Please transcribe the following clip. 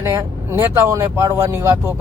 અને નેતાઓને પાડવાની વાતો.